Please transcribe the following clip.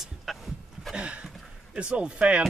This old fan.